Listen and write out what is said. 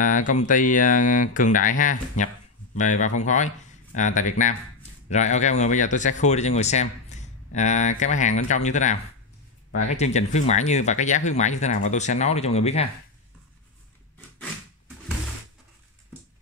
Công ty Cường Đại ha, nhập về và phân phối tại Việt Nam. Rồi ok mọi người, bây giờ tôi sẽ khui để cho người xem cái máy hàng bên trong như thế nào và cái chương trình khuyến mãi như và cái giá khuyến mãi như thế nào, và tôi sẽ nói để cho mọi người biết ha.